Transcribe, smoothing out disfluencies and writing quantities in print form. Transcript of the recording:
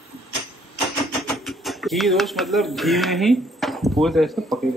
घी roast मतलब घी में ही पूरी तरह से पकेगा।